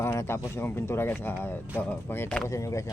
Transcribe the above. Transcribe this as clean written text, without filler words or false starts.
Natapos yung pintura guys. Ito, pakita ko sa inyo guys.